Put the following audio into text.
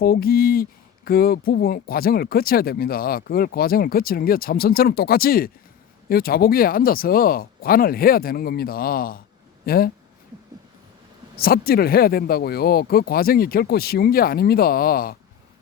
초기 그 부분 과정을 거쳐야 됩니다. 그걸 과정을 거치는 게 참선처럼 똑같이 이 좌보기에 앉아서 관을 해야 되는 겁니다. 예? 삿질을 해야 된다고요. 그 과정이 결코 쉬운 게 아닙니다.